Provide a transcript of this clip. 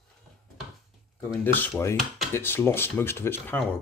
Going this way, it's lost most of its power.